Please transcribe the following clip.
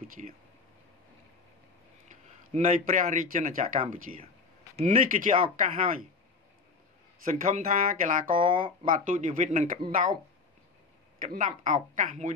ជា នៃព្រះរាជាណាចក្រកម្ពុជា។ នេះគឺជាឱកាសហើយ សង្ឃឹមថាកីឡាករបាទទូចឌីវីតនឹងក្តោបក្តាប់ឱកាសមួយ។